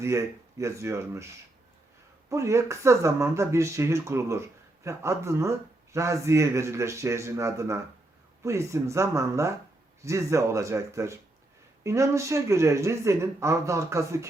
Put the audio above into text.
Diye yazıyormuş. Buraya kısa zamanda bir şehir kurulur ve adını Raziye verilir şehrin adına. Bu isim zamanla Rize olacaktır. İnanışa göre Rize'nin ardı arkası.